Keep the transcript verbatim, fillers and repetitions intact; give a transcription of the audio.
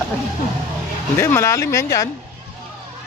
Hindi, malalim yan dyan.